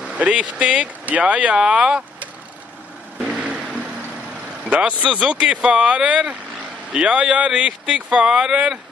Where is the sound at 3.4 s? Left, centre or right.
Centre.